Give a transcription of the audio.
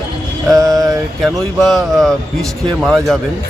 কেনই বা বিষ খেয়ে মারা যাবেন।